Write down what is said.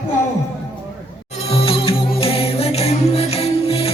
આવો.